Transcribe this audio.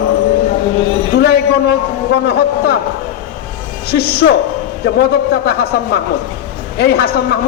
জুলাই গণহত্যার শীর্ষ যে মদতদাতা হাসান মাহমুদ, এই হাসান মাহমুদ।